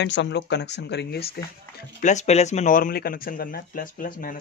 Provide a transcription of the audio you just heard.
Friends हम लोग connection करेंगे इसके प्लस, पहले इसमें नॉर्मली कनेक्शन करना है, plus plus minus.